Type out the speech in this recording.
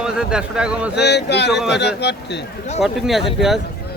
কমেছে, 150 টাকা কমেছে, 200 কমেছে। কতটুকু নিয়ে আসেন পেঁয়াজ?